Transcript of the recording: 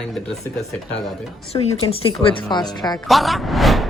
இந்த ட்ரெஸ்ஸுக்கு செட் ஆகாது. So you can stick with Fastrack.